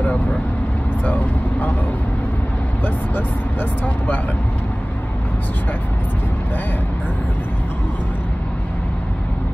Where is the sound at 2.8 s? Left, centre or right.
Left.